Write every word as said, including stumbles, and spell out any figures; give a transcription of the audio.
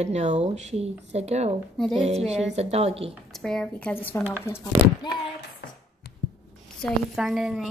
No, she's a girl. It is rare. She's a doggy. It's rare because it's from L P S Pop. Next. So you find it in